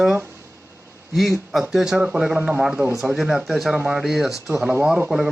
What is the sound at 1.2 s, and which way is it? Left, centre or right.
A man's voice, centre.